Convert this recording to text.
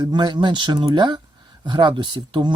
Менше нуля градусів, то ми